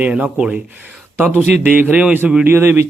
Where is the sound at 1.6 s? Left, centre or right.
Right.